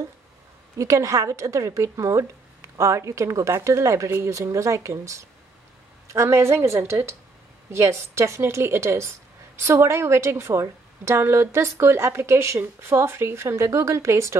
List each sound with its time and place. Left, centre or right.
0.7 s a woman's voice: right